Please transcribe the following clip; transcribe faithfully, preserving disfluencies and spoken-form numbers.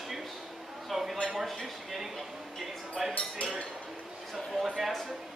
Juice. So if you like orange juice, you're getting, getting some vitamin C, some folic acid.